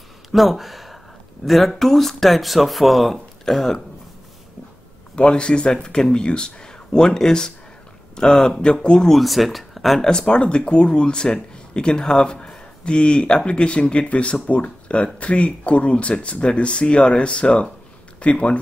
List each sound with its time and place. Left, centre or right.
0.3 s speech: centre
5.1 s speech: left
9.0 s speech: centre
10.0 s speech: centre